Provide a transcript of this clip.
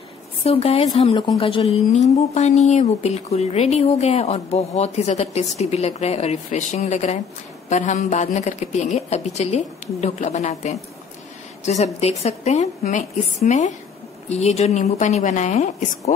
So guys, हम लोगों का जो नींबू पानी है वो बिल्कुल रेडी हो गया है और बहुत ही ज़्यादा टेस्टी भी लग रहा है और रिफ्रेशिंग लग रहा है। पर हम बाद में करके पियेंगे, अभी चलिए ढोकला बनाते हैं। तो सब देख सकते हैं, मैं इसमें ये जो नींबू पानी बनाया है इसको।